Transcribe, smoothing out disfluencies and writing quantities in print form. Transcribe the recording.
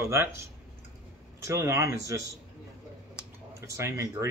So that's chili lime is just the same ingredient.